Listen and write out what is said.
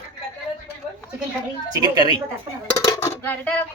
Chicken curry. Chicken curry.